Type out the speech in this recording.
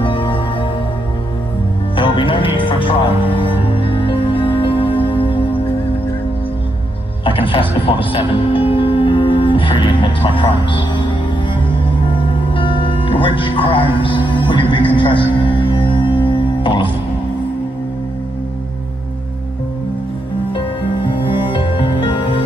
There will be no need for a trial. I confess before the Seven and freely admit to my crimes. To which crimes will you be confessing? All of them.